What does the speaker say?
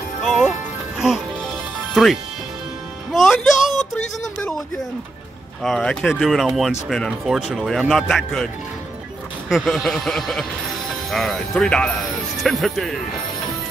Oh, 3. Oh no, three's in the middle again. All right, I can't do it on one spin, unfortunately. I'm not that good. All right, $3, 10.50.